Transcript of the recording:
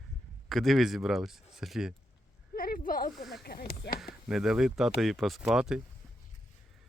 Куди ви зібралися, Софія? На рибалку на карася. Не дали татові поспати.